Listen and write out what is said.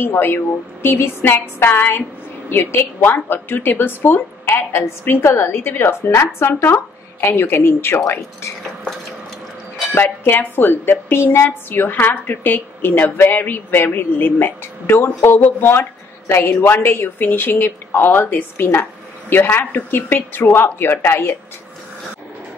Or you TV snacks time, you take 1 or 2 tablespoons, add a sprinkle a little bit of nuts on top, and you can enjoy it. But careful, the peanuts you have to take in a very, very limit. Don't overboard, like in one day you're finishing it all this peanut. You have to keep it throughout your diet.